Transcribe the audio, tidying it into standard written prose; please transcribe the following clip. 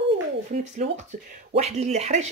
وفي نفس الوقت واحد الحريشه.